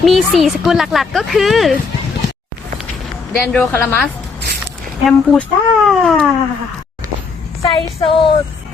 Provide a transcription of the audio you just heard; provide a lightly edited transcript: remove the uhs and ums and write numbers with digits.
มี 4 สกุลหลักๆก็คือ เดนโดรคาลามัส แอมบูซ่า ไซโซ